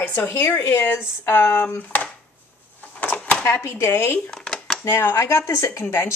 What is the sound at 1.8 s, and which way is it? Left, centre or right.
Speech, left.